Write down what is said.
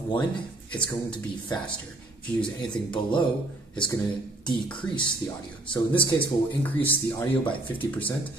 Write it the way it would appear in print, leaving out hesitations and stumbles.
1, it's going to be faster. If you use anything below, it's going to decrease the audio. So in this case, we'll increase the audio by 50%.